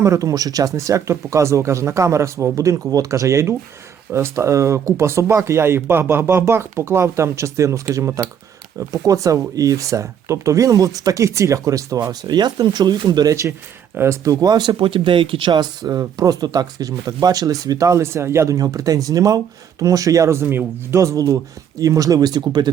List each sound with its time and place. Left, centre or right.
0.0 s speech: right
12.3 s speech: right
14.0 s speech: right
14.4 s speech: right
21.0 s speech: right